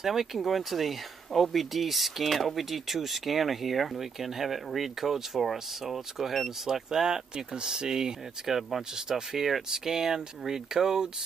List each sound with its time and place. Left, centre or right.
0.0 s speech: centre
6.6 s speech: centre
8.5 s speech: centre